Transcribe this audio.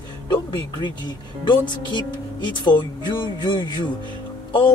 Don't be greedy. Don't keep it for you, you, you.